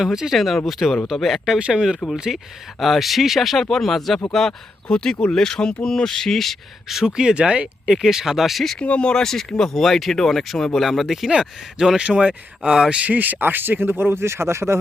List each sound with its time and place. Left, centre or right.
0.0 s speech: centre
0.3 s speech: centre
1.5 s speech: centre
7.2 s speech: centre
8.8 s speech: left
9.2 s speech: centre
12.0 s speech: right
13.1 s speech: right